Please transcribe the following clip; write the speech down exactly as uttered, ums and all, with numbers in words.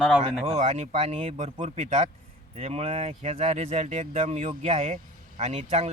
आवडीने हो, आणि पाणी हे भरपूर पितात, त्याच्यामुळे ह्याचा रिझल्ट एकदम योग्य आहे आणि चांगला.